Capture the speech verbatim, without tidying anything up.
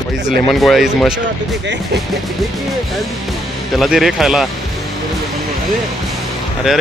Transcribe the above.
Is lemon गोळ्या is must. त्याला दे रे खायला. अरे अरे.